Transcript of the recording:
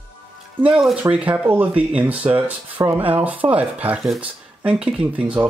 Now let's recap all of the inserts from our 5 packets, and kicking things off